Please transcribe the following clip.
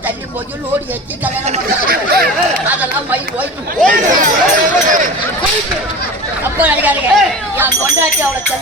தண்ணி போய் லோடு ஏற்றி கல்யாணம் பண்றாங்க. அதெல்லாம் மை போயிட்டு. அப்ப நினைக்காதீங்க, என் பொண்டாட்டி அவளை.